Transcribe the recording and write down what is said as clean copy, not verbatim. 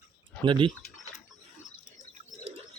નદી.